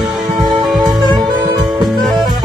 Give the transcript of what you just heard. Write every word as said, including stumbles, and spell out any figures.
(no speech)